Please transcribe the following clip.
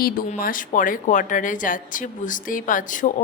2 মাস পরে কোয়ার্টারে যাচ্ছি, বুঝতেই পারছো।